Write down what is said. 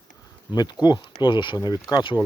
Метку теж ще не відкачували.